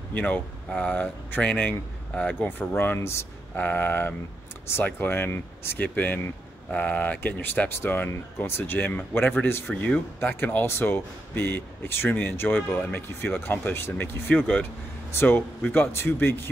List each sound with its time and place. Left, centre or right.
0.1 s speech: left
2.4 s speech: left
3.0 s speech: left
3.5 s speech: left
14.3 s speech: left